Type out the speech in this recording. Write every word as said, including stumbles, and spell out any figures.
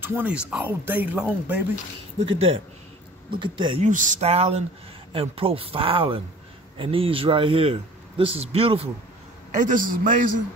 twenties all day long, baby. Look at that. Look at that. You styling and profiling. And these right here. This is beautiful. Ain't this is amazing?